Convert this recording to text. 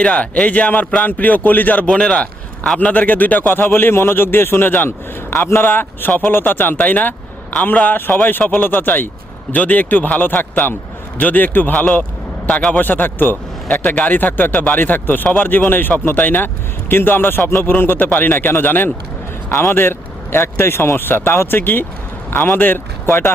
এই যে আমার প্রাণপ্রিয় কলিজার বোনেরা, আপনাদেরকে দুইটা কথা বলি, মনোযোগ দিয়ে শুনে যান। আপনারা সফলতা চান, তাই না? আমরা সবাই সফলতা চাই। যদি একটু ভালো থাকতাম, যদি একটু ভালো টাকা পয়সা থাকতো, একটা গাড়ি থাকতো, একটা বাড়ি থাকতো, সবার জীবনে এই স্বপ্ন, তাই না? কিন্তু আমরা স্বপ্ন পূরণ করতে পারি না। কেন জানেন? আমাদের একটাই সমস্যা, তা হচ্ছে কি, আমাদের কয়টা